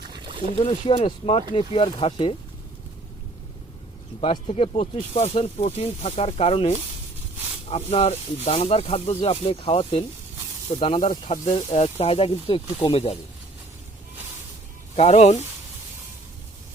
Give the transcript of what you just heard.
Indonesian smart Napier ঘাসে 22 থেকে 25% protein থাকার কারণে আপনার দানাদার খাদ্য যে আপনি খাওয়াতেন, তো দানাদার খাদ্যের চাহিদা কিন্তু একটু কমে যাবে। কারণ